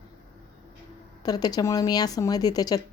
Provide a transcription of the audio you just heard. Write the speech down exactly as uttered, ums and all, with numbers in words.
तर त्याच्यामुळे मी असं मध्ये त्याच्यात.